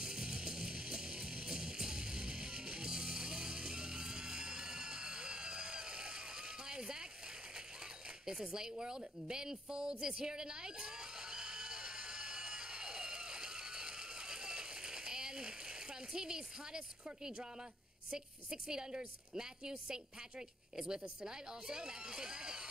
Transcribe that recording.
Hi, I'm Zach. This is Late World. Ben Folds is here tonight. And from TV's hottest quirky drama, Six Feet Under's Matthew St. Patrick is with us tonight also. Matthew St. Patrick.